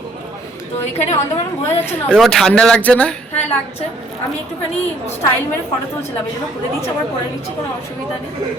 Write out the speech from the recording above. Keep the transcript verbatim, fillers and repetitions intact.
তো এখানে অন্ধকার বোঝা যাচ্ছে না। তোমার ঠান্ডা লাগছে না? হ্যাঁ, লাগছে। আমি একটুখানি স্টাইল মেরে ফটো তুলছিলাম, এই জন্য খুলে দিচ্ছি, আবার পরে নিচ্ছি, কোনো অসুবিধা নেই।